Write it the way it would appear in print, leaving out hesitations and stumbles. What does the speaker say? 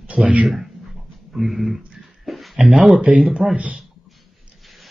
Pleasure. Mm-hmm. And now we're paying the price.